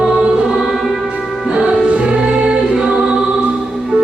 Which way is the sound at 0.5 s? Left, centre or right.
Centre.